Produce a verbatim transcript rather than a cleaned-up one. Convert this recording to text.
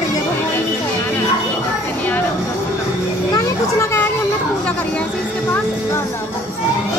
नहीं कुछ ना कहा, हमने तो पूजा करी है ऐसे इसके पास।